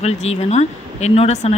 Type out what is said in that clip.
ஜீவனா. என்னோட.